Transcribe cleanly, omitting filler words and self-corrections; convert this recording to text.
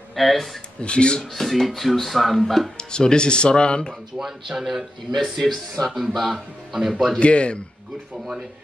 SQC2 soundbar. So this is surround. One channel immersive soundbar on a budget. Game. Good for money.